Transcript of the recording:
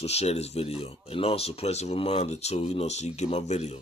So share this video. And also press the reminder too, you know, so you get my video.